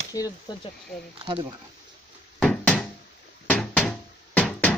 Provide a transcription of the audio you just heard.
Şöyle tutacak şöyle. Hadi bakalım.